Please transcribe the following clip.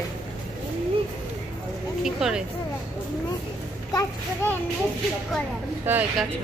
কি করে? কাজ করে, এমনি ঠিক করে। তাই কাজ।